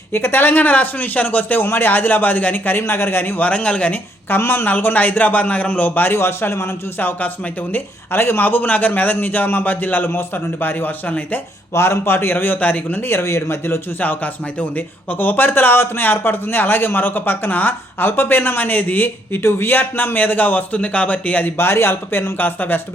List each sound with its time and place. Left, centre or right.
0.1 s a man's voice: left
3.4 s speech: centre
4.3 s a man's voice: left
7.7 s a man's voice: left
11.7 s a man's voice: left
13.1 s a man's voice: left
15.2 s a man's voice: left
21.6 s a man's voice: left